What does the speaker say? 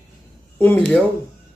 1 milhão?